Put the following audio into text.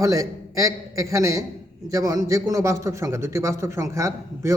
তাহলে এক এখানে যেমন যে কোনো বাস্তব সংখ্যা, দুটি বাস্তব সংখ্যার বিয়োগ।